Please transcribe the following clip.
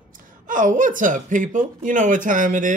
Oh, what's up, people? You know what time it is.